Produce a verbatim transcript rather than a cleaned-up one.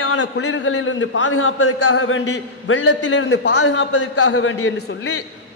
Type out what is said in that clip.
குளிர்களிலிருந்து பாதுகாப்பதற்காக வேண்டி, வெள்ளத்திலிருந்து பாதுகாப்பதற்காக வேண்டி என்று சொல்லி.